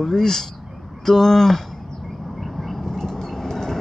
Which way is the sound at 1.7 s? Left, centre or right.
Centre.